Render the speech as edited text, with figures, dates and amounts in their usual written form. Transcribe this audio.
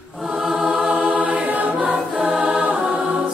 I am a